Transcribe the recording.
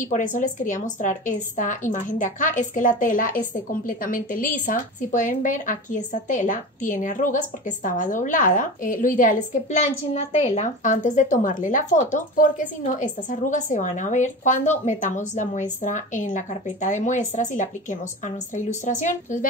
Y por eso les quería mostrar esta imagen de acá, es que la tela esté completamente lisa. Si pueden ver, aquí esta tela tiene arrugas porque estaba doblada. Lo ideal es que planchen la tela antes de tomarle la foto, porque si no, estas arrugas se van a ver cuando metamos la muestra en la carpeta de muestras y la apliquemos a nuestra ilustración. Entonces